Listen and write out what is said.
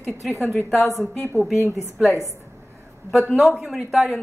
300,000 people being displaced. But no humanitarian